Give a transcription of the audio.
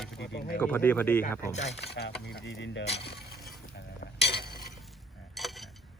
กบพอดีพอดีครับผม ครับมีดีดินเดิม